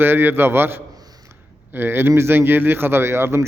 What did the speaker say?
Her yerde var. Elimizden geldiği kadar yardımcı.